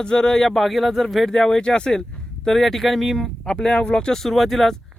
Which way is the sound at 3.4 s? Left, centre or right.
Centre.